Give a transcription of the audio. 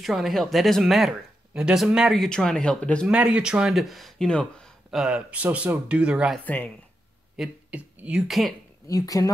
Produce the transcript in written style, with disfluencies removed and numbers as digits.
Trying to help. That doesn't matter. It doesn't matter you're trying to help. It doesn't matter you're trying to, you know, so do the right thing. You cannot.